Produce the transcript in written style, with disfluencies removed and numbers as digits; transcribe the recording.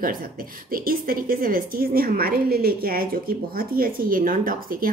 कर सकते हैं। तो इस तरीके से वेस्टीज ने हमारे लिए लेके आया जो कि बहुत ही अच्छे, ये नॉन टॉक्सिक है।